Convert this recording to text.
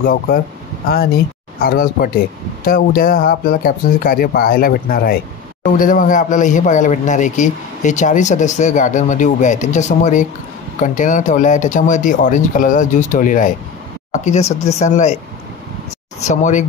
गावकर आणि अरबाज पटेल. तर उद्या हा आपल्याला कॅप्टन्सी कार्य पाहायला भेटणार आहे. तर उद्याच्या भागात आपल्याला हे बघायला भेटणार आहे की हे चारही सदस्य गार्डनमध्ये उभे आहेत. त्यांच्यासमोर एक कंटेनर ठेवला आहे, त्याच्यामध्ये ऑरेंज कलरचा ज्यूस ठेवलेला आहे. बाकीच्या सदस्यांना समोर एक.